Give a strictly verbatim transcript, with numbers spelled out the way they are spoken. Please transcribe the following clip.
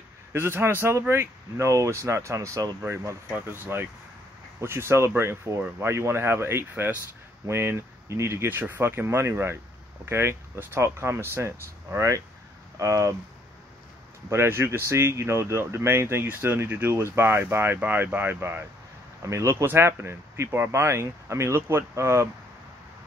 Is it time to celebrate? No, it's not time to celebrate, motherfuckers. Like, what you celebrating for? Why you wanna have an ape fest when you need to get your fucking money right? Okay? Let's talk common sense, all right? Um, but as you can see, you know, the, the main thing you still need to do is buy, buy, buy, buy, buy. I mean, look what's happening. People are buying. I mean, look what uh,